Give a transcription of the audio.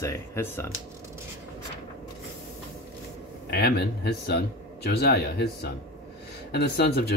His son. Amon, his son. Josiah, his son. And the sons of